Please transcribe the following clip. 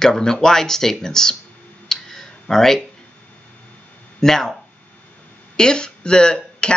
Government-wide statements. All right. Now, if the